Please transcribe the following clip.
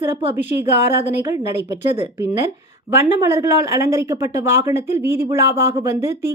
சிறப்பு அபிஷேக ஆராதனைகள் நடைபெற்றது. பின்னர் வண்ண மலர்களால் அலங்கரிக்கப்பட்ட வாகனத்தில் வீதி உலாவாக வந்து தீ